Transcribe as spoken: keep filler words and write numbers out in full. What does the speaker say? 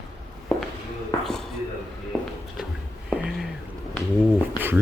오,